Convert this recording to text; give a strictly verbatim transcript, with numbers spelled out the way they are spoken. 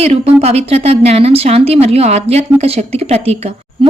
ఈ రూపం పవిత్రత, జ్ఞానం, శాంతి మరియు ఆధ్యాత్మిక శక్తికి ప్రతీక.